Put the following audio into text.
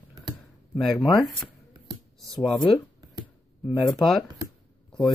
Magmar, Swablu, Metapod,